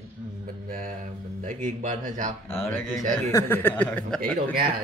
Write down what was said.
Mình để riêng bên hay sao? Mình chia sẻ riêng cái gì? Không chỉ đâu nha.